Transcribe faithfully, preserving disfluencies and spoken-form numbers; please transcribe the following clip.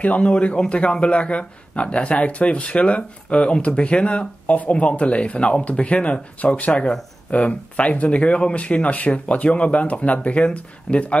Je dan nodig om te gaan beleggen? Nou, daar zijn eigenlijk twee verschillen. Uh, om te beginnen of om van te leven. Nou, om te beginnen zou ik zeggen um, vijfentwintig euro misschien als je wat jonger bent of net begint en dit.